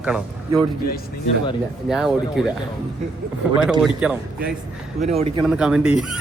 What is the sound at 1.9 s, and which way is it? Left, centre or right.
Speech, centre.